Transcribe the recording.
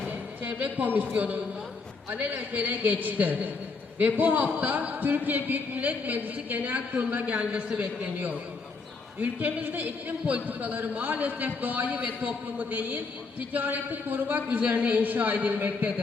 Çevre Komisyonu'ndan alelacele geçti ve bu hafta Türkiye Büyük Millet Meclisi Genel Kurulu'na gelmesi bekleniyor. Ülkemizde iklim politikaları maalesef doğayı ve toplumu değil, ticareti korumak üzerine inşa edilmektedir.